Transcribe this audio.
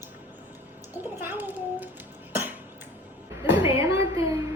ഇത് വേവാത്തെ.